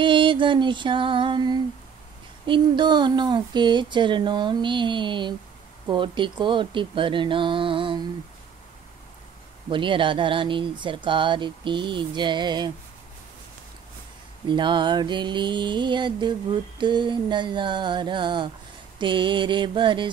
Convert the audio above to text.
घनश्याम, इन दोनों के चरणों में कोटि कोटि प्रणाम। बोलिए राधा रानी सरकार की जय। लाडली अद्भुत नजारा तेरे।